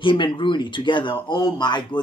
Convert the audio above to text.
Him and Rooney together, oh my god.